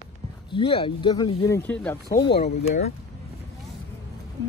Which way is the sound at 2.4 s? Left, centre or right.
Left.